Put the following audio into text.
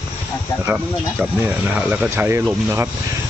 นะครับกับเนี่ยนะฮะแล้วก็ใช้ลมนะครับ